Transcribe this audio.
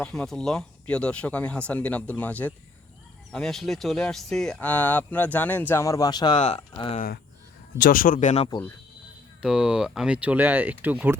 রহমতুল্লাহ। প্রিয় দর্শক, আমি হাসান বিন আব্দুল মাজেদ। আমি আসলে চলে আসছি। আপনারা জানেন যে আমার বাসা যশোর বেনাপোল। তো আমি চলে একটু ঘুরতে।